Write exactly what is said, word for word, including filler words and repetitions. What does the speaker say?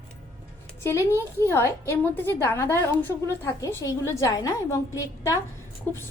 চেলে নিয়ে কি হয়, এর মধ্যে যে দানাদার অংশগুলো থাকে সেইগুলো যায় না এবং কেকটা খুব।